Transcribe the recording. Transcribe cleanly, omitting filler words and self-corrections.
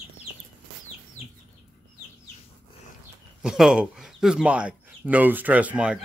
Hello, this is Mike, No Stress Mike.